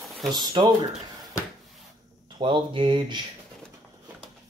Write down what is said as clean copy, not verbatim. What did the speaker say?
The Stoeger 12 gauge.